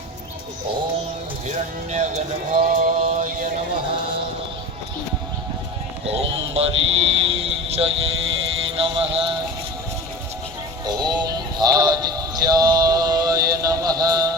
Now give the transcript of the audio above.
ॐ हिरण्यगर्भाय नमः। ॐ मरीचये नमः। ॐ आदित्याय नमः।